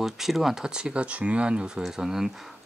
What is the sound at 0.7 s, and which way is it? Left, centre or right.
Speech, centre.